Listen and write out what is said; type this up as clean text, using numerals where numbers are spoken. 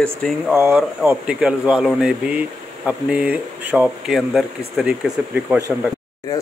Testing और opticals वालों ने भी अपनी शॉप के अंदर किस तरीके से प्रिकॉशन रखा।